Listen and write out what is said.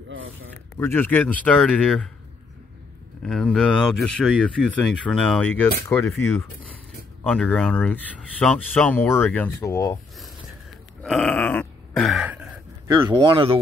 We're just getting started here. And I'll just show you a few things for now. You got quite a few underground roots. Some were against the wall. Here's one of the